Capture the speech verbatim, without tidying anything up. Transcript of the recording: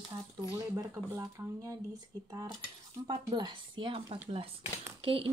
Satu, lebar ke belakangnya di sekitar empat belas ya, empat belas. Oke, ini.